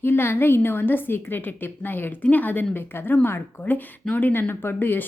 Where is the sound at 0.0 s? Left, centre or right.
Left.